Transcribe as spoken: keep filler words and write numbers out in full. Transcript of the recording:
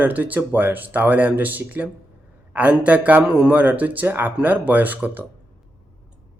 অর্থ হচ্ছে বয়স। তাহলে আমরা শিখলাম আন্তা কাম উমর অর্থ হচ্ছে আপনার বয়স কত।